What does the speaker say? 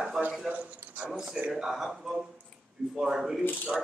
Myself, I'm a sinner. I have come before I really start.